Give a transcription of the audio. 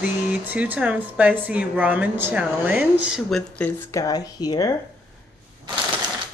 The 2-time spicy ramen challenge with this guy here.